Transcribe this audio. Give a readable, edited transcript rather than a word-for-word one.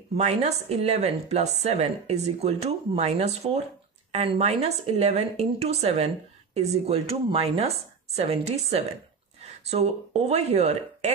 Minus 11 plus 7 is equal to minus 4 and minus 11 into 7 is equal to minus 77. So over here,